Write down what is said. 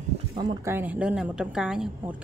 Có một cây này, đơn này 100k nhá. Một.